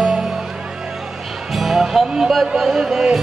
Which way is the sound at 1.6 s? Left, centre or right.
Centre.